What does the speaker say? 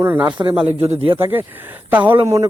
কোনো নার্সারি মালিক যদি দিয়ে থাকে তাহলে মনে